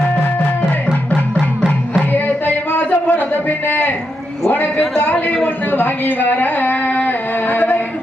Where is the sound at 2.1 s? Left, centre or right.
Left.